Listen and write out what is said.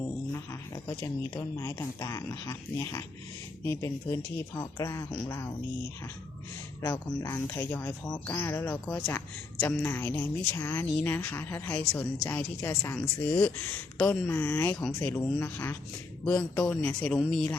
นะคะ แล้วก็จะมีต้นไม้ต่างๆนะคะ เนี่ยค่ะ นี่เป็นพื้นที่เพาะกล้าของเรานี่ค่ะ เรากำลังทยอยเพาะกล้าแล้วเราก็จะจำหน่ายในไม่ช้านี้นะคะ ถ้าใครสนใจที่จะสั่งซื้อต้นไม้ของเสลุงนะคะ เบื้องต้นเนี่ยเสลุงมีหล